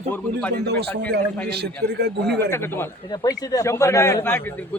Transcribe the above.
Police बंदोबस्तामध्ये आला म्हणजे शेतकरी काय गुन्हेगार आहे का? तुम्हाला पैसे द्या. 100 गाय आहेत माझ्याकडे.